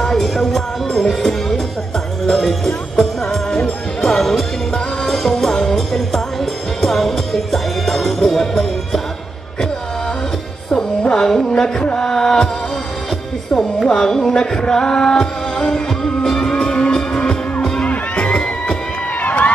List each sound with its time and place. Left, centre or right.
0.2 s music: centre
5.8 s music: centre
10.7 s music: left
13.5 s music: centre
13.8 s carnatic music: centre
14.6 s music: centre
17.8 s music: left
19.2 s run: left